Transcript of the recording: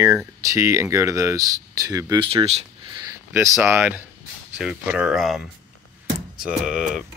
Here, T, and go to those two boosters. This side, so we put our, it's a